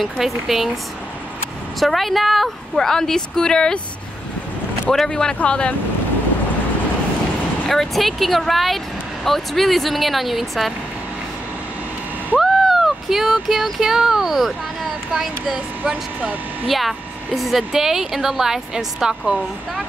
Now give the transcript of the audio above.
Crazy things. So right now we're on these scooters, whatever you want to call them, and we're taking a ride. Oh, it's really zooming in on you, Intisar. Woo! Cute, cute, cute. Trying to find this brunch club. Yeah, this is a day in the life in Stockholm.